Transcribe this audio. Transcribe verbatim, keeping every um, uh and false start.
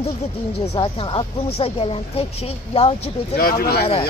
Sındırgı deyince zaten aklımıza gelen tek şey Yağcı Bekir Yağcı Halıları.